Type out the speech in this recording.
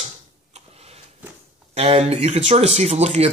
And you can sort of see from looking at